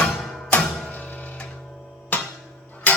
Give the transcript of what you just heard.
(no speech)